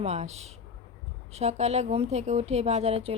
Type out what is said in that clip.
মাস। সকালে ঘুম থেকে উঠে বাজারে চলে।